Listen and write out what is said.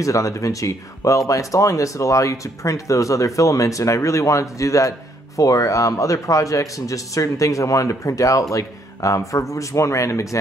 Use it on the DaVinci. Well, by installing this, it'll allow you to print those other filaments, and I really wanted to do that for other projects and just certain things I wanted to print out, like for just one random example.